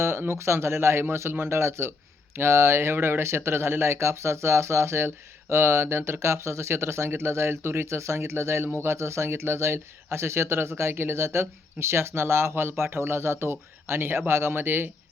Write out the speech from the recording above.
नुकसान झालेलं आहे महसूल मंडळाचं, एवढं एवढं क्षेत्र झालेलं आहे. कापसाचं असं असेल, नंतर कापसाचं क्षेत्र सांगितलं जाईल, तुरीचं सांगितलं जाईल, मुगाचं सांगितलं जाईल. असं क्षेत्राचं काय केलं जातं, शासनाला अहवाल पाठवला जातो आणि ह्या भागामध्ये.